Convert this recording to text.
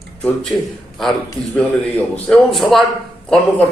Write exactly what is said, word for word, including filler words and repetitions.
চলছে। আর ইস্টবেঙ্গলের এই অবস্থা এবং সবার কর্মকর্তা।